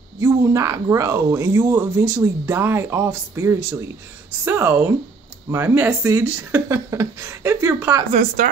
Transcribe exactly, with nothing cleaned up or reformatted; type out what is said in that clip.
You will not grow and you will eventually die off spiritually. So my message, if your pots are starting